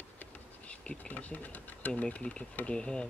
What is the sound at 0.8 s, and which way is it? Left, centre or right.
Speech, left.